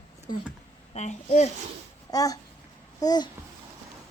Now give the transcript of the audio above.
ไป เออ อ่ะ เออ